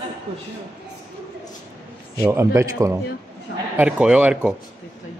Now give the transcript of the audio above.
Jo, MBčko, no. Rko, jo, Rko.